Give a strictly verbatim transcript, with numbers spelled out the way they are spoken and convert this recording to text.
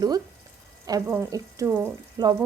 হলুদ এবং একটু লবণ।